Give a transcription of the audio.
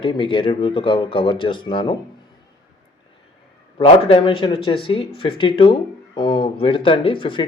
మీకు aerial వ్యూతో cover చేస్తున్నాను. Plot dimension వచ్చేసి 52 విడ్త్ అండి, 50.